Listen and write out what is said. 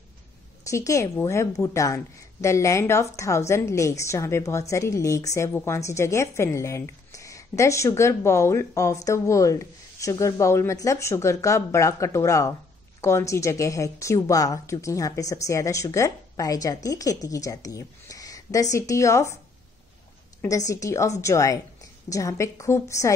ठीक है, वो है Bhutan. The land of thousand lakes, जहाँ पे बहुत सारी लेक्स है, वो कौन सी जगह है? Finland. The sugar bowl of the world, sugar bowl मतलब शुगर का बड़ा कटोरा, कौन सी जगह है? क्यूबा, क्योंकि यहाँ पे सबसे ज्यादा शुगर पाई जाती है, खेती की जाती है। The city of joy, जहाँ पे खूब सारी।